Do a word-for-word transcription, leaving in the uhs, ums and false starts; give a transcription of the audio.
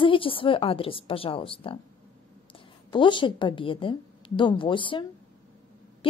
Назовите свой адрес, пожалуйста. Площадь Победы, дом восемь.